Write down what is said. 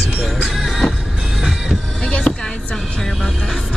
I guess guys don't care about that stuff.